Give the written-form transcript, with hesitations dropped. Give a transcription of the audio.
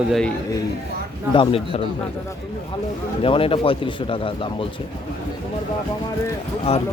অনুযায়ী এই দাম নির্ধারণ হয়ে যায়। যেমন এটা 3500 টাকা দাম বলছে। আর।